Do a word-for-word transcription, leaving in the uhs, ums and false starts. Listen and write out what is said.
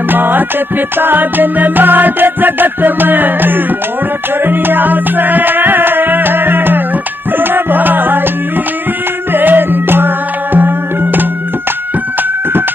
मात पिता बिन लाड जगत में कौन करनिया से, सुन भाई मेरी बात।